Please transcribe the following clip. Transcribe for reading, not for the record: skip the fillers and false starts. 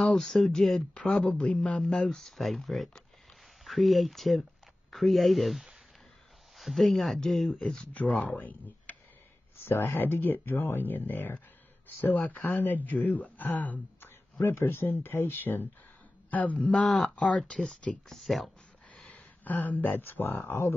Also did probably my most favorite creative thing I do is drawing. So I had to get drawing in there. So I kind of drew representation of my artistic self. That's why all